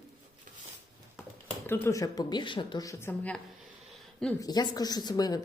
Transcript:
Тут уже побільше, то що це моя. Ну, я скажу, що це моя.